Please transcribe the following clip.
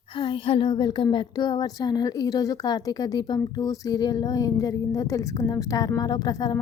Hi hello welcome back to our channel. ఈరోజు కార్తీక దీపం 2 సీరియల్లో ఏం జరిగిందో తెలుసుకుందాం. స్టార్ మాలో ప్రసారం.